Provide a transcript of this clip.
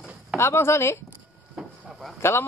Abang sani? Apa?